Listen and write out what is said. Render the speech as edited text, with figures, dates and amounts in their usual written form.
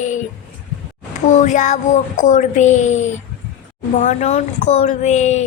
পূজা করবে, মনন করবে।